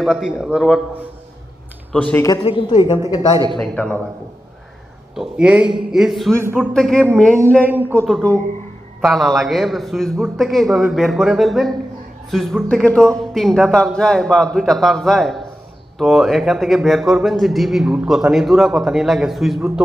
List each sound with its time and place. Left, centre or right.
0.0 s a man's voice: centre
1.9 s a man's voice: centre
2.2 s a man's voice: centre
3.5 s a man's voice: centre
5.1 s a man's voice: centre
7.7 s a man's voice: centre